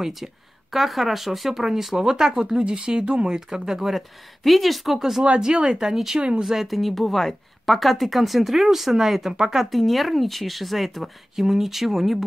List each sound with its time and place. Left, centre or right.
0.0 s speech: centre
4.4 s speech: centre
5.4 s speech: right
5.9 s speech: centre